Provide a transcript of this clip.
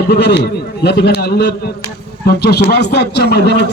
अधिकारी या ठिकाणी आलेले आहेत. त्यांच्या शुभास्ते आजच्या मैदानात.